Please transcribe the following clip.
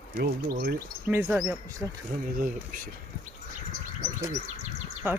Yolda orayı Mezar yapmışlar. Mezar yapmışlar. Tabii.